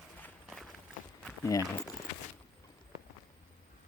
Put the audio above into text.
เนี่ยครับ